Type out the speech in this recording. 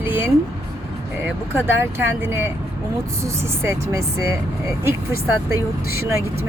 Bu kadar kendini umutsuz hissetmesi, ilk fırsatta yurt dışına gitme.